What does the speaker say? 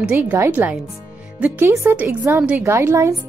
Day Guidelines. The KSET Exam Day Guidelines